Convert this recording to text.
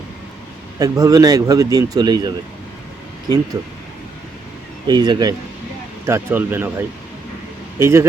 একভাবে না একভাবে দিন চলেই যাবে, কিন্তু এই জায়গায় তা চলবে না ভাই। এই জায়গায়।